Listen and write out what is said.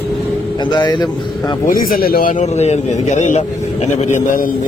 എന്തായാലും പോലീസല്ലേ law and order കൈകാര്യം ചെയ്യുന്നത്, എനിക്കറിയില്ല അതിനെപ്പറ്റി. എന്തായാലും.